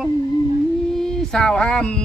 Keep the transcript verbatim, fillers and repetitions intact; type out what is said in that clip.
Sao ham.